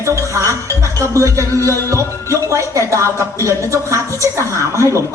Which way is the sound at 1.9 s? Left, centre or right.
Right.